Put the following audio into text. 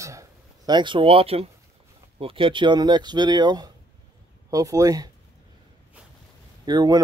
Thanks for watching. We'll catch you on the next video. Hopefully your winter.